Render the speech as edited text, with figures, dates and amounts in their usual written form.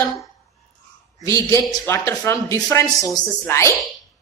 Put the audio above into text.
We get water from different sources like